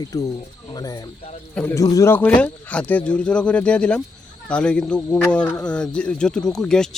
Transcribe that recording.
একটু মানে জোর জোড়া করে হাতে জোর জোড়া করে দিয়ে দিলাম, তাহলে কিন্তু গোবর যতটুকু গ্যাস।